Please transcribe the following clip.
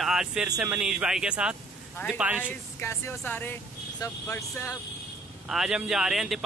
आज फिर से मनीष भाई के साथ दीपांशु। कैसे हो सारे सब व्हाट्सएप। आज हम जा रहे हैं।